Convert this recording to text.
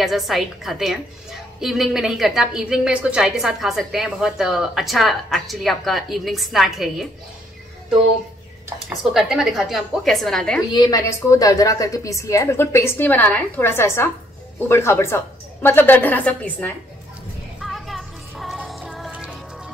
As a side खाते हैं, evening में नहीं करते। आप इवनिंग में इसको चाय के साथ खा सकते हैं, बहुत अच्छा एक्चुअली आपका इवनिंग स्नैक है ये। तो इसको करते हैं, मैं दिखाती हूँ आपको कैसे बनाते हैं। ये मैंने इसको दरदरा करके पीस लिया है, बिल्कुल पेस्ट नहीं बनाना है, थोड़ा सा ऐसा उबड़ खाबड़ सा, मतलब दरदरा सा पीसना है।